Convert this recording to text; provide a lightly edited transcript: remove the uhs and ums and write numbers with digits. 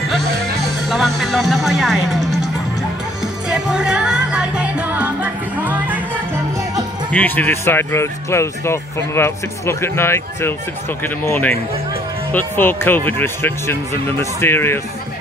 ระวังเป็นลมนะพ่อใหญ่ Usually this side road's closed off from about 6 o'clock at night till 6 o'clock in the morning. But for COVID restrictions and the mysterious